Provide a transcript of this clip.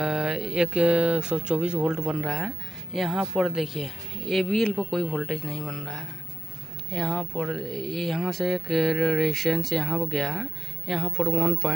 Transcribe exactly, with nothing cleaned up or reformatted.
एक सौ चौबीस वोल्ट बन रहा है। यहाँ पर देखिए A B L पर कोई वोल्टेज नहीं बन रहा है। यहाँ पर यहाँ से एक रेजिस्टेंस यहाँ पर गया है, यहाँ पर वन पॉइंट।